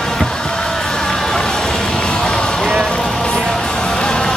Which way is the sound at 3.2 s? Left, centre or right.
Left.